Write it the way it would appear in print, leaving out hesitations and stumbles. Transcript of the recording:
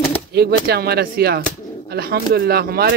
एक बच्चा हमारा सियाह। अल्हम्दुलिल्लाह हमारे।